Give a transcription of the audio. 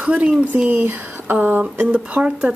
Putting the, in the part that